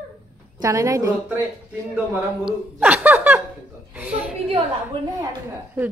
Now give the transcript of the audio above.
जानाय नायदो। भिडिअ लाबोनो हाया नोङो।